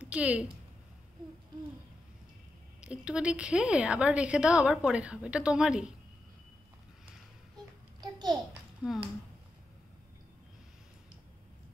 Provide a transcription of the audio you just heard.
কি একটুখানি খেয়ে আবার রেখে দাও, আবার পরে খাবে, এটা তোমারই। হুম।